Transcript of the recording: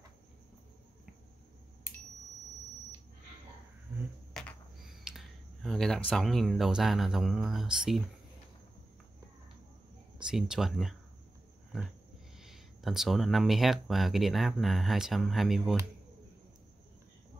Cái dạng sóng thì đầu ra là giống sin chuẩn nhá. Tần số là 50 Hz và cái điện áp là 220V.